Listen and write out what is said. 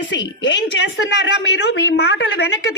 ఏం చేస్తున్నారా మీరు? మీ మాటలు వెనక్కి.